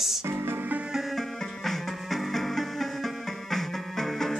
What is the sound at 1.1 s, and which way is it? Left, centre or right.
Music, centre.